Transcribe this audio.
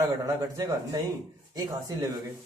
घटाना घट जाएगा? नहीं, एक हासिल लेवेगे।